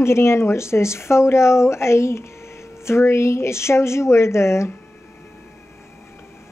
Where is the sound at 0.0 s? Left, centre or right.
Left.